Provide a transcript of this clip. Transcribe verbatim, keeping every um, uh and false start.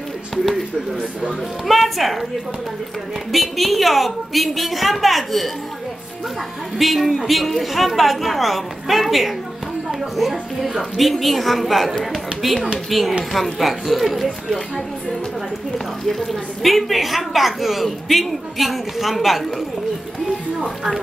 作れる人じゃないとダメだ。マザー、ビンビンよ、ビンビンハンバーグ、ビンビンハンバーグ、ビンビンビンビンハンバーグ、ビンビンハンバーグ、ビンビンハンバーグ、ビンビンハンバーグ。